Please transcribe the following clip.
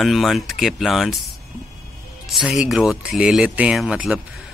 1 month के plants सही growth ले लेते हैं, मतलब।